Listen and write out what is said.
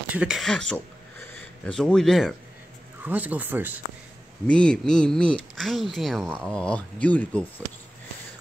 To the castle. It's always there. Who wants to go first? Me, me, me. I do. Oh, you go first.